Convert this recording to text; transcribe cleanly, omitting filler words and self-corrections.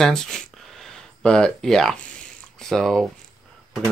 Sense? But yeah, so we're going